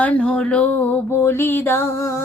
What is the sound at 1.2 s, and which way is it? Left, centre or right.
Music, left.